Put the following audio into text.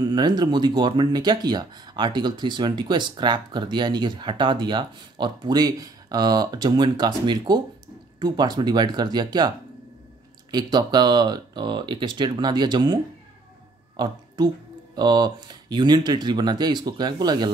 Narendra Modi government ने क्या किया, आर्टिकल 370 को स्क्रैप कर दिया, यानी कि हटा दिया और पूरे जम्मू एंड कश्मीर को 2 पार्ट्स में डिवाइड कर दिया। क्या, एक तो आपका एक स्टेट बना दिया जम्मू और 2 यूनियन टेरिटरी बना दिया, इसको क्या बोला गया,